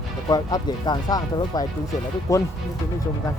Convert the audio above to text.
จะคอยอัปเดตการสร้างทางรถไฟจนเสร็จแล้วทุกคนให้คุณได้ชมกัน